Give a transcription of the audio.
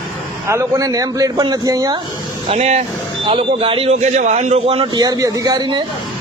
આ લોકોને name plate પણ નથી અહીંયા અને આ લોકો ગાડી રોકે છે. વાહન રોકવાનો ટીઆરબી અધિકારીને.